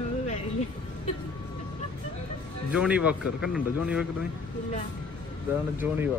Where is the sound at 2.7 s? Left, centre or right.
Centre.